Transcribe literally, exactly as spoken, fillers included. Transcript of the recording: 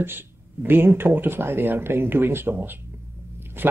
Being taught to fly the airplane, doing stalls.